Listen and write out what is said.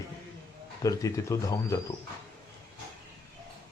तर तिथे तो धावून जातो.